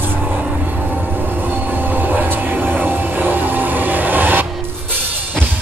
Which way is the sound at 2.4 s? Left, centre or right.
Right.